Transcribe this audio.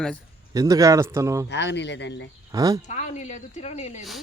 ఎందుకు ఏడుస్తాను? తాగనీలేదండి. ఆ? తాగనీలేదు, తిరగనీలేదు.